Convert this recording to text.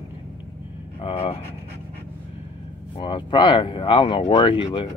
Well, it's probably, I don't know where he lived.